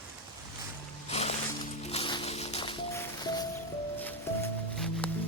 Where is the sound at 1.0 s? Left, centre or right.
Centre.